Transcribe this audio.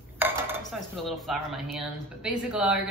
I just always put a little flour in my hands, but basically all you're